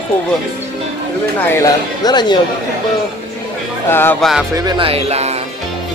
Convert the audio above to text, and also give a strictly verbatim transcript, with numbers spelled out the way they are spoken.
Khu vực phía bên này là rất là nhiều YouTuber à, và phía bên này là.